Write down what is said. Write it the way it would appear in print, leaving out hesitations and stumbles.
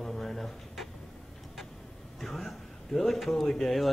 Them right now. Do I look totally gay?